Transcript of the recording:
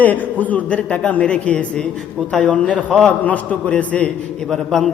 হুজুরদের টাকা মেরে খেয়েছে, কোথায় অন্যের হক নষ্ট করেছে। এবার বান্দা।